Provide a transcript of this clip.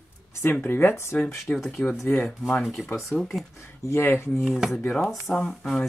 Всем привет! Сегодня пришли вот такие вот две маленькие посылки. Я их не забирал сам.